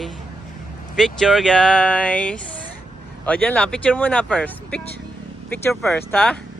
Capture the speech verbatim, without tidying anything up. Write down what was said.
Picture, guys. O, dyan lang. Picture muna first. Picture, picture first, ha?